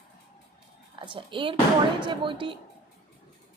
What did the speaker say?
আচ্ছা, এরপরে যে বইটি।